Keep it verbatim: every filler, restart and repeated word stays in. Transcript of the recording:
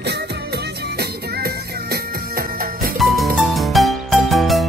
(no speech)